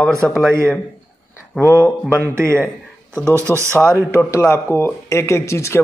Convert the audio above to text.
Power supply है वो बनती है। तो दोस्तों सारी टोटल आपको एक एक चीज़ के।